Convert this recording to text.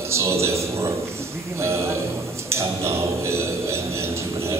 So therefore, come now and you will have.